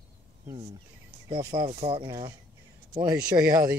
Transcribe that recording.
About 5 o'clock now. I wanted to show you how these